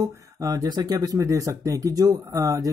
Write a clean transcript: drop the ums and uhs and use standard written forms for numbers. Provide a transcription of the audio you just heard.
जैसा कि आप इसमें देख सकते हैं कि जो।